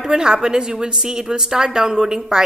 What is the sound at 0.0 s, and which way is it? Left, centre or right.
A woman's voice, centre.